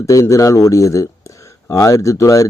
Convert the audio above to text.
5 நாள் ஓடியது. 1900.